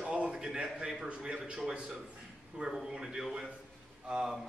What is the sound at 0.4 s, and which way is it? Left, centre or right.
Speech, centre.